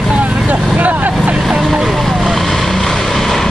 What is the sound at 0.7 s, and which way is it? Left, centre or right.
Vehicle, right.